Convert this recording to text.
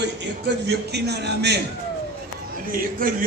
એક જ વ્યક્તિના નામે અને એક જ.